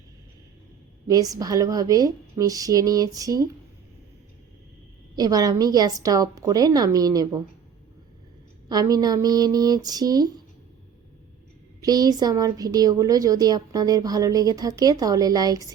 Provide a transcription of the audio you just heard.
বেশ ভালোভাবে মিশিয়ে নিয়েছি। এবার আমি গ্যাসটা অফ করে নামিয়ে নেব। আমি নামিয়ে নিয়েছি। প্লিজ আমার ভিডিওগুলো যদি আপনাদের ভালো লেগে থাকে তাহলে লাইক,